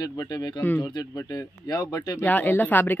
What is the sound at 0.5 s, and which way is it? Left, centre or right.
Speech, left.